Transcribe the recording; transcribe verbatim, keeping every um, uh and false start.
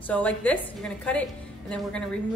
So like this, you're gonna cut it, and then we're gonna remove